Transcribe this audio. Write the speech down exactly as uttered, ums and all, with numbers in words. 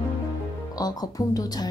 어, 거품도 잘